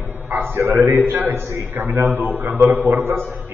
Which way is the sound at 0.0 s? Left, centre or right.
Right.